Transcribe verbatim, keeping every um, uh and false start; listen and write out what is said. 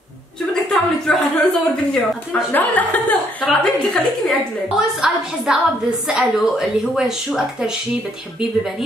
شو بدك تعملي؟ تروح إحنا نصور فيديو. لا لا لا طب حبيبتي خليكي باكلك. أول سؤال بحس دائما بدي اساله اللي هو شو أكثر شيء بتحبيه ببنين؟